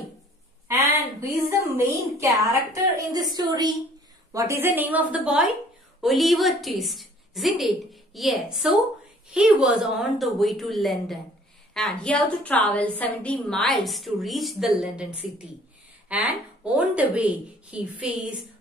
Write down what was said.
And who is the main character in the story? What is the name of the boy? Oliver Twist, isn't it? Yeah. So he was on the way to London and he had to travel 70 miles to reach the London city. And on the way, he faced